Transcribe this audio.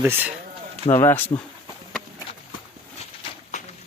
Десь на весну.